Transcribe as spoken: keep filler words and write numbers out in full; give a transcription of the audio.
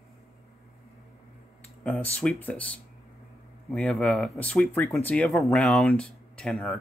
uh, sweep this. We have a, a sweep frequency of around ten hertz.